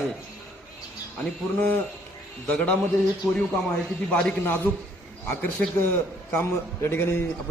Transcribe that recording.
आहे आणि पूर्ण दगडामध्ये हे कोरीव काम आहे. किती बारीक, नाजूक, आकर्षक काम या ठिकाणी आपण.